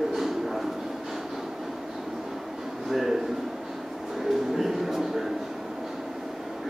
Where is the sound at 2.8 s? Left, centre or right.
Centre.